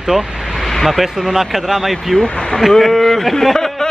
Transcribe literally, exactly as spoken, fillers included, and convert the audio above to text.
Ma questo non accadrà mai più.